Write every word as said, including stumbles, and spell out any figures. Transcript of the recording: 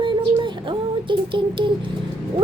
ยลงเลยโอ้เก่งเก่งเก่ง